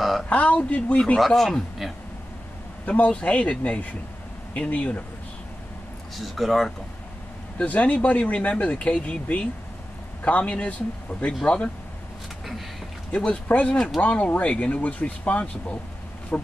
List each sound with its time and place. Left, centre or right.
0.0 s a sound: centre
0.3 s speech: left
1.2 s speech: centre
2.9 s speech: left
6.1 s speech: centre
7.5 s speech: left
13.1 s speech: left